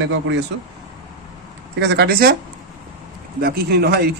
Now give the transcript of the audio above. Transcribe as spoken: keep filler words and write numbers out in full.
এনেকুৱা কৰি আছোঁ, ঠিক আছে? কাটিছে, বাকীখিনি নহয়।